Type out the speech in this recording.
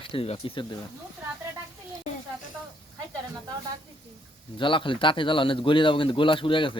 দিবা, কিসের দেবা? জ্বালা খালি তাতে জ্বালা, অনেক গলিয়ে যাবো কিন্তু গোলা শুরু হয়ে গেছে।